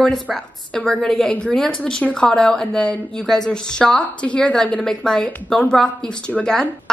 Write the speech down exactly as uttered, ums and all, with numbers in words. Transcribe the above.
Going to Sprouts and we're gonna get ingredients to the China and then you guys are shocked to hear that I'm gonna make my bone broth beef stew again.